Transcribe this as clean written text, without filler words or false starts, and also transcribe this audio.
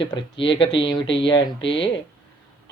ప్రత్యేకత ఏమిటయ్యా అంటే,